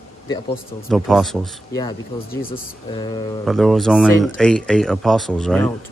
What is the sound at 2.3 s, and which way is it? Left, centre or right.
Speech, left.